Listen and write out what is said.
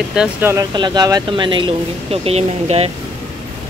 $10 का लगा हुआ है तो मैं नहीं लूँगी क्योंकि ये महंगा है।